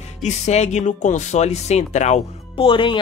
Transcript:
e segue no console central. Porém,